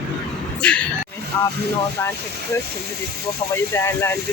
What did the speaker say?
Evet, abimin oradan çıktı. Şimdi biz bu havayı değerlendiriyoruz.